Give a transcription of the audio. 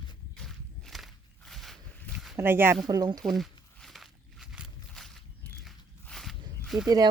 ภรรยาเป็นคนลงทุน ปีที่แล้ว